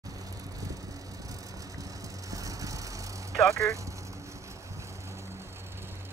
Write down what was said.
Tucker.